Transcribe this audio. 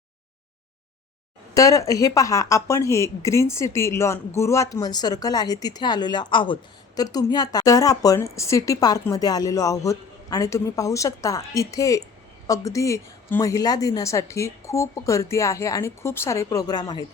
तर हे पहा, आपण हे green city lawn गुरुआत्मन circle आहे तिथे आलेलो आहोत. तर तुम्ही आता तर आपण सिटी पार्कमध्ये आलेलो आहोत आणि तुम्ही पाहू शकता इथे अगदी महिला दिनासाठी खूप गर्दी आहे आणि खूप सारे प्रोग्राम आहेत.